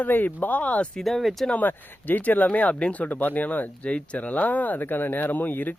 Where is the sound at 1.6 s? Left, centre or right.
Left.